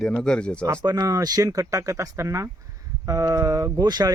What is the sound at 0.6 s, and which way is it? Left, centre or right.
Speech, right.